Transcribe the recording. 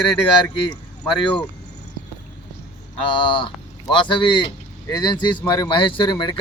రెడ్డి గారికి మరియు వాసవి ఏజెన్సీస్ మరియు మహేశ్వరి మెడికల్.